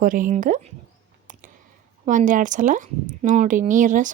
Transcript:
ಹಿಂಗೆ ಒಂದೆರಡು ಸಲ ನೋಡಿ ನೀರು.